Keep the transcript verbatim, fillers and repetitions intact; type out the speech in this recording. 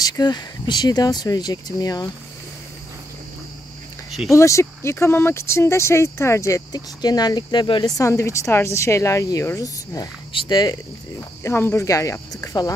Başka bir şey daha söyleyecektim ya. Şey. Bulaşık yıkamamak için de şey tercih ettik. Genellikle böyle sandviç tarzı şeyler yiyoruz. Evet. İşte hamburger yaptık falan.